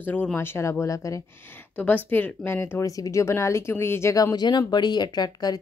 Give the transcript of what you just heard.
ज़रूर माशाअल्लाह बोला करें। तो बस फिर मैंने थोड़ी सी वीडियो बना ली क्योंकि ये जगह मुझे ना बड़ी अट्रैक्ट कर।